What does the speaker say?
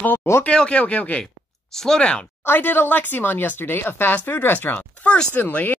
Okay. Slow down. I did a Leximon yesterday, a fast food restaurant. Firstly,